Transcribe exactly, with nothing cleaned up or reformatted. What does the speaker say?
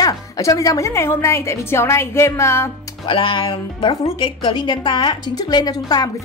Ở trong video mới nhất ngày hôm nay, tại vì chiều nay game uh, gọi là Blox Fruits cái Clean Delta á, chính thức lên cho chúng ta một cái.